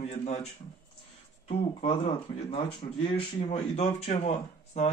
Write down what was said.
Jednačinu. Tu kvadratnu jednačinu riješimo i dobit ćemo, znači,